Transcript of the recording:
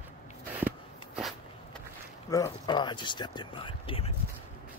Oh, I just stepped in mud. Damn it.